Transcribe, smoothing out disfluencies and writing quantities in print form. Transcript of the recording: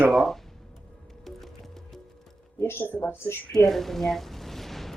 Jeszcze chyba coś pierdnie.